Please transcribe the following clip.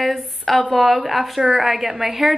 A vlog after I get my hair